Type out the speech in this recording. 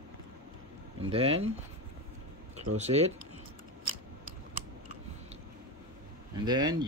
And then close it. And then